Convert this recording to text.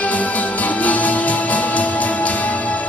(no speech)